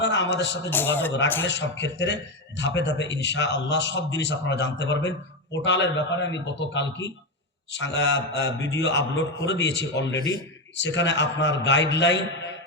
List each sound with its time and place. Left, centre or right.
0.0 s a man's voice: left
0.7 s a man's voice: centre
1.5 s a man's voice: left